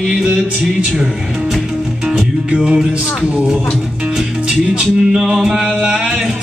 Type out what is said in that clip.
The teacher, you go to school, teaching all my life.